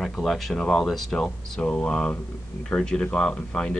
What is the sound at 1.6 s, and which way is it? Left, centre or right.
Speech, centre.